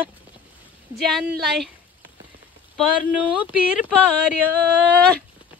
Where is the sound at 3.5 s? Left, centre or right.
Left.